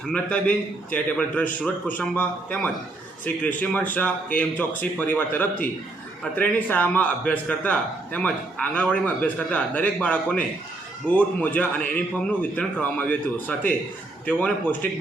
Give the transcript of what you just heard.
Hemlataben charitable trust, Surat Kosamba તેમજ Shri ક્રિશીમર Shah KM Choksi પરિવાર તરફથી અત્રેની શાળામાં અભ્યાસ કરતા તેમજ આંગણવાડીમાં અભ્યાસ કરતા દરેક બાળકોને બૂટ, મોજા અને યુનિફોર્મનું વિતરણ કરવામાં આવ્યું હતું. સાથે તેઓને પૌષ્ટિક.